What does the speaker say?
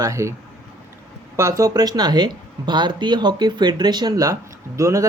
आहे. पाचवा प्रश्न आहे, भारतीय हॉकी फेडरेशनला 2000.